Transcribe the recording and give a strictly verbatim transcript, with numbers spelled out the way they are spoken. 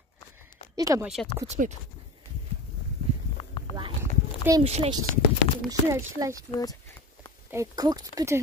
Ich glaube euch jetzt kurz mit. Weil dem schlecht, dem schnell schlecht wird. Der guckt bitte.